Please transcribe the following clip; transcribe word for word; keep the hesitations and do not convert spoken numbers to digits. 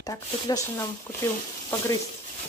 Так, тут Леша нам купил погрызть.